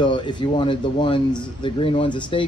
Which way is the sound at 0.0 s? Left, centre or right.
Centre.